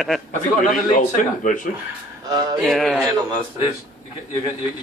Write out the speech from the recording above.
Have you got another lead singer? Virtually. You can handle most of it. You